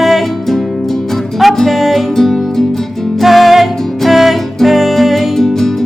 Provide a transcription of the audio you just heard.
Hej, okej, hej, hej, hej.